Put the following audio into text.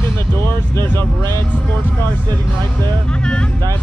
In the doors, there's a red sports car sitting right there. That's